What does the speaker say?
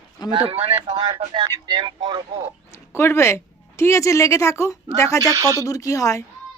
আমি তো মানে তোমার সাথে আমি প্রেম করব। করবে? ঠিক আছে, লেগে থাকো, দেখা যাক কত দূর কি হয়।